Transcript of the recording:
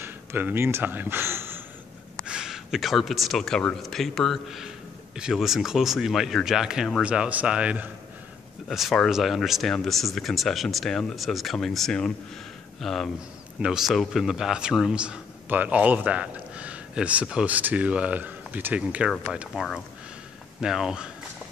But in the meantime, the carpet's still covered with paper. If you listen closely, you might hear jackhammers outside. As far as I understand, this is the concession stand that says coming soon. No soap in the bathrooms, but all of that is supposed to be taken care of by tomorrow. Now,